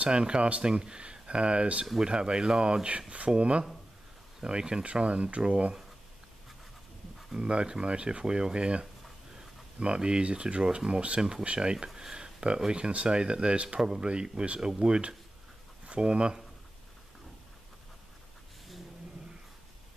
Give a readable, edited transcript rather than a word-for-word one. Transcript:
Sandcasting would have a large former, so we can try and draw locomotive wheel here. It might be easier to draw a more simple shape, but we can say that there's probably was a wood former.